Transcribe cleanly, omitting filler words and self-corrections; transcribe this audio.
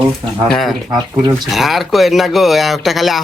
হ্যাঁ। হাত পুড়ে। আর কইেন না গো, একটা খালি।